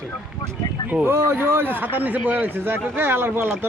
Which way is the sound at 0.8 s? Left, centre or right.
Right.